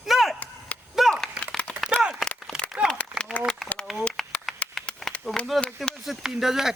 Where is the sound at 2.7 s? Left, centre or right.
Right.